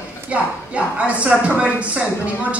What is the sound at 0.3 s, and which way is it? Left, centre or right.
A woman's voice, centre.